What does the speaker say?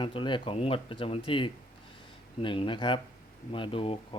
ตัวเลขของงวดประจำวันที่ 1นะครับ มาดูข